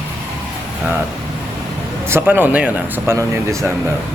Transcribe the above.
At sa panahon na yun, sa panahon yung December.